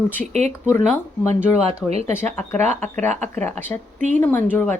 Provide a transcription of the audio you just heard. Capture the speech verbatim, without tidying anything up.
तुमची एक पूर्ण मंजूळ वात होईल. तशा अकरा अकरा अकरा अशा तीन मंजूळ वाती.